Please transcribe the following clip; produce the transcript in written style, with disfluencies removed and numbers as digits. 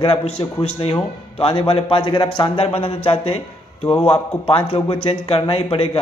अगर आप उससे खुश नहीं हो तो आने वाले 5 अगर आप शानदार बनाना चाहते हैं तो वो आपको 5 लोगों को चेंज करना ही पड़ेगा।